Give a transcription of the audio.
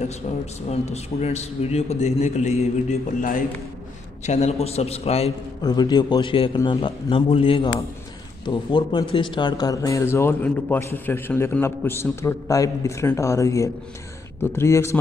Experts one. तो students, video को देखने के लिए वीडियो को लाइक, चैनल को सब्सक्राइब और वीडियो को शेयर करना ना भूलिएगा। तो 4.3 स्टार्ट कर रहे हैं, resolve into partial fraction, लेकिन अब क्वेश्चन थोड़ा टाइप डिफरेंट आ रही है। तो 3x।